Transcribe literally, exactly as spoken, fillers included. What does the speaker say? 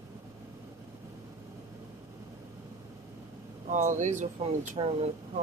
Oh, these are from the tournament.